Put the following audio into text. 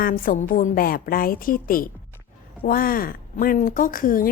ามสมบูรณ์แบบไร้ที่ติ ว่ามันก็คือ